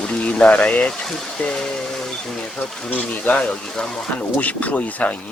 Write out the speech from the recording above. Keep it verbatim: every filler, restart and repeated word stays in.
우리나라의 철새 중에서 두루미가 여기가 뭐 한 오십 퍼센트 이상이.